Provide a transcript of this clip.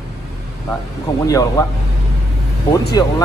Đấy, cũng không có nhiều đâu các bác. 4 triệu.